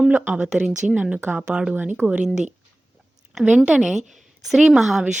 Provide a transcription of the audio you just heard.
అవతరించి నన్ను కాపాడు అని కోరింది. వెంటనే శ్రీ మహావిష్ణువు.